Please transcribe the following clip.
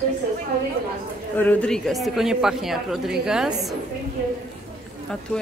Rodriguez, tylko nie pachnie jak Rodriguez. A tu